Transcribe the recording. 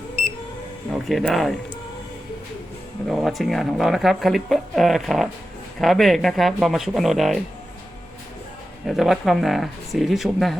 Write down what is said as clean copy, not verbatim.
โอเคได้ แล้วก็วัดชิ้นงานของเรานะครับคาลิปเปอร์ขาเบรกนะครับ เรามาชุบ anodize เดี๋ยวจะวัดความหนาสีที่ชุบนะ